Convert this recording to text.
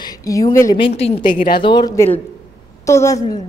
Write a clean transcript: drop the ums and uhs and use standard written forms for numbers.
Y un elemento integrador de todas.